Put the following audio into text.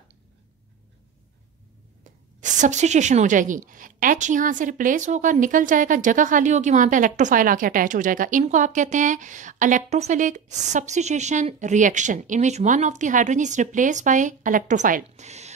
Substitution हो जाएगी। H यहाँ से रिप्लेस होगा, निकल जाएगा, जगह खाली होगी, वहां पे इलेक्ट्रोफाइल आके अटैच हो जाएगा। इनको आप कहते हैं electrophilic substitution reaction in which one of the hydrogen is replaced by electrophile.